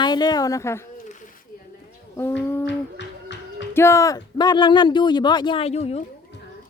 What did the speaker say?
ายแล้วนะคะ โอ้ เจอบ้านหลังนั้นอยู่อยู่บ่ยายอยู่อยู่